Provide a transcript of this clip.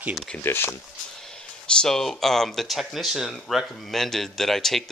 Condition. So the technician recommended that I take